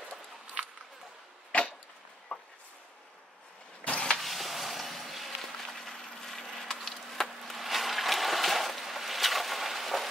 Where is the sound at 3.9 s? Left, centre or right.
Left.